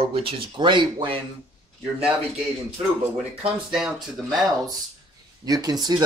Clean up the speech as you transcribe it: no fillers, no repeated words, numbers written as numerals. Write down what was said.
Which is great when you're navigating through, but when it comes down to the mouse, you can see